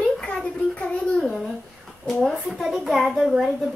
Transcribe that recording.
Brincar de brincadeirinha, né? O off tá ligado agora de.